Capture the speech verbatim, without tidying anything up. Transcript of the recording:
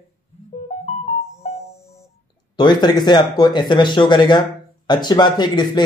तो इस तरीके से आपको S M S show करेगा। अच्छी बात है कि डिस्प्ले।